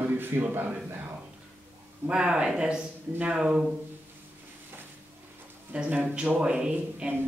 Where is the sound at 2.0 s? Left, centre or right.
Centre.